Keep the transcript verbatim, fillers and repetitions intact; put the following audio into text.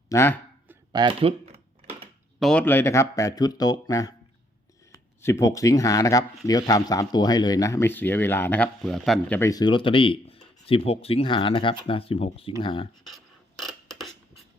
นะแปดชุด โต๊ดเลยนะครับแปดชุดโต๊ะนะ สิบหกสิงหานะครับ เดี๋ยวทำสามตัวให้เลยนะ ไม่เสียเวลานะครับเผื่อท่านจะไปซื้อลอตเตอรี่สิบหกสิงหานะครับนะสิบหกสิงหา